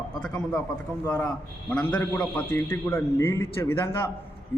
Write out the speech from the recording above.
పథకం ఉందో ఆ పథకం ద్వారా మనందరికీ కూడా ప్రతి ఇంటికి కూడా నీళ్ళు ఇచ్చే విధంగా.